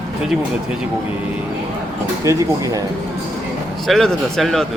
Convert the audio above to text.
돼지고기야, 돼지고기. 돼지고기 해. 샐러드다, 샐러드.